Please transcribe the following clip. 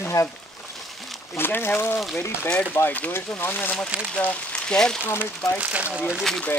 It can have a very bad bite. Though it's a non-venomous snake, the tears from its bite can really be bad.